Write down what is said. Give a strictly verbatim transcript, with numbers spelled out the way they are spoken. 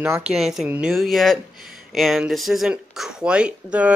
Not get anything new yet, and this isn't quite the